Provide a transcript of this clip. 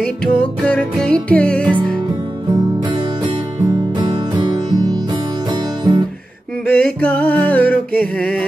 ठोकर कहीं ठेस, बेकार के हैं।